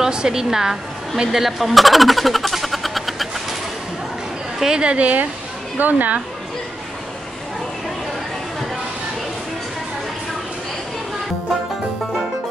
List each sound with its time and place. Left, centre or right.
0.0 s a sound: centre
4.6 s a woman's voice: centre
4.8 s a woman's voice: right